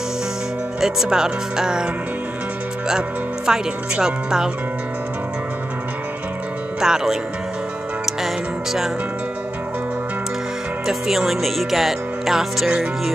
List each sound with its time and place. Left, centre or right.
0.7 s speech: centre
3.4 s speech: centre
6.8 s speech: centre
10.9 s speech: centre